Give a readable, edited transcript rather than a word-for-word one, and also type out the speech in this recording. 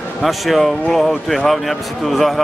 Našou úlohou tu je hlavne, aby si tu zahrali.